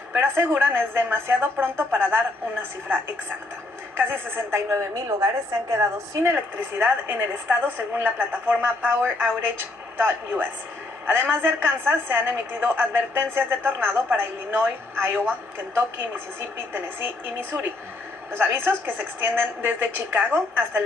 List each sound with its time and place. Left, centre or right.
0.2 s a woman's voice: right
5.0 s a woman's voice: right
6.7 s a woman's voice: right